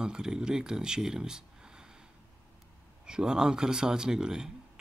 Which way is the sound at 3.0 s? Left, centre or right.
Centre.